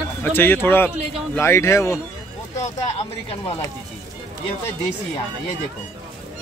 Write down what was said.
अच्छा, ये थोड़ा लाइट है वो। वो तो होता है अमेरिकन वाला दीदी, ये होता है देसी यहाँ, ये देखो।